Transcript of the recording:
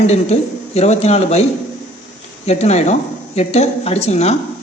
12 into 24 by 8ன்னு ஆகிடும். 8 அடிச்சிங்கன்னா.